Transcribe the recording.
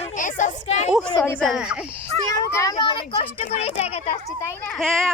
Subscribe করে দিবা। কারণ আমরা অনেক কষ্ট করে এই জায়গাতে আসছি, তাই না? হ্যাঁ।